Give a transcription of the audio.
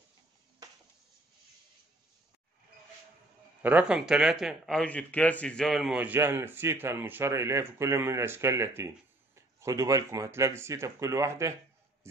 رقم 3، أوجد قياس الزاوية الموجهة للثيتا المشار إليها في كل من الأشكال التي. خدوا بالكم هتلاقي الثيتا في كل واحدة.